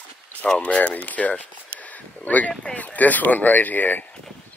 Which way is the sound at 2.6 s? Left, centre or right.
Left.